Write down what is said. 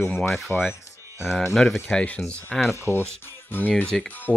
and Wi-Fi, notifications, and of course music.